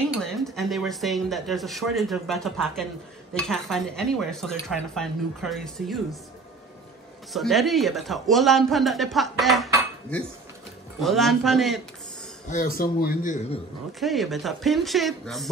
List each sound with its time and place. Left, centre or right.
0.1 s speech: centre
7.3 s speech: centre
11.0 s speech: centre
12.4 s speech: left
13.9 s speech: centre